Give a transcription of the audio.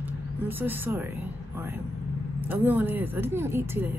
I'm so sorry. Alright. I don't know what it is. I didn't even eat today.